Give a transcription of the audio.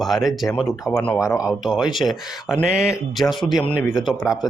ભારે જહેમત ઉઠાવવાનો વારો આવતો હોય છે. અને જ્યાં સુધી અમને વિગતો પ્રાપ્ત